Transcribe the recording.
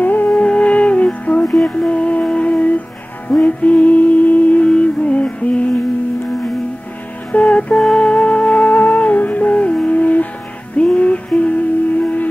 There is forgiveness with thee, with thee, that thou mayest be feared.